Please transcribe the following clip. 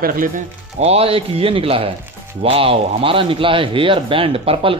पे रख लेते हैं। और एक ये निकला है, वाह, हमारा निकला है hair band purple.